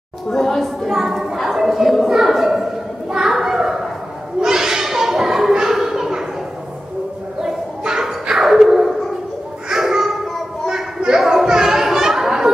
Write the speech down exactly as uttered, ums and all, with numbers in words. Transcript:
Wo hast du?